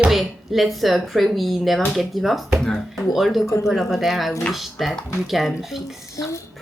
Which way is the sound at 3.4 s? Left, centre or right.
Left.